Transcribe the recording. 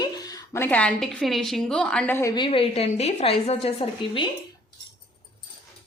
మనకి antique finishing and heavy weight అండి. Price వచ్చేసరికి ఇవి.